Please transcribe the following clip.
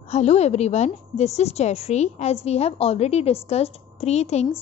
Hello everyone, this is Jaishree. As we have already discussed three things